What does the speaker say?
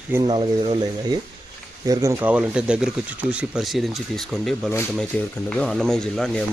ఈయన 4-5 రోజులు అయ్యాయి. ఎవరికైనా కావాలంటే దగ్గరకు వచ్చి చూసి పరిశీలించి తీసుకోండి. బలవంతమైతే ఎవరికండదు. అన్నమయ్య జిల్లా.